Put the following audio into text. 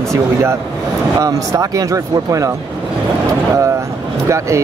And see what we got. Stock Android 4.0. We've got a